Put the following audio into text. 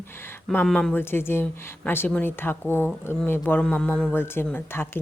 মাম্মাম বলছে যে মাসিমণি থাকো, বড় মাম্মামও বলছে থাকি।